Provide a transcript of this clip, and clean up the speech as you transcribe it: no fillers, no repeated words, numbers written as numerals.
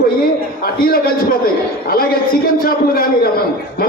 పోయి ఆ టీలో కలిసిపోతాయి. అలాగే చికెన్ షాపులు కానీ మన